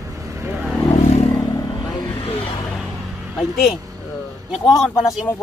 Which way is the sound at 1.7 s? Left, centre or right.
Left.